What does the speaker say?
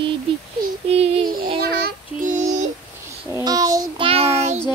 D, E, F, G, H, I, J.